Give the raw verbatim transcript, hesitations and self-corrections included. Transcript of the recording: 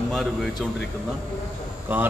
ഉപയോഗിച്ചുകൊണ്ടിരിക്കുന്ന car.